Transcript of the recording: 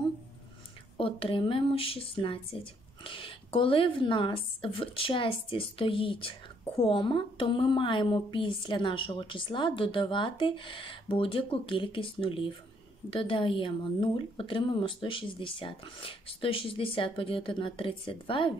Отримаємо 16. Коли в нас в часті стоїть кома, то ми маємо після нашого числа додавати будь-яку кількість нулів. Додаємо 0, отримаємо 160. 160 поділити на 32.